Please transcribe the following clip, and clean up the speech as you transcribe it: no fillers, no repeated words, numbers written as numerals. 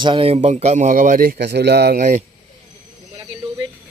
Sana yung bangka mga kabady, kaso lang ay Yung malaking lubid.